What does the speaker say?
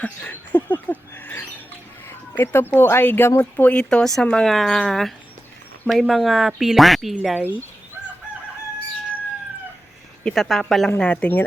Ito po ay gamot po ito sa mga may mga pilay-pilay. Itatapa lang natin yan.